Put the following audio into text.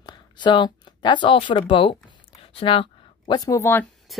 So that's all for the boat. So now let's move on to